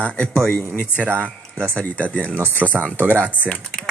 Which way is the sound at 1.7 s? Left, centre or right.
Left.